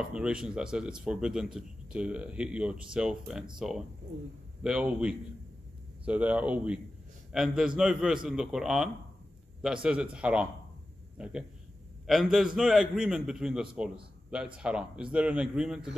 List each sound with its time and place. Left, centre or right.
0.0 s a man's voice: centre